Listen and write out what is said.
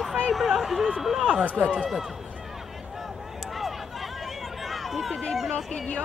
Fai lo sblocco. No, aspetta, aspetta. Mette dei blocchi.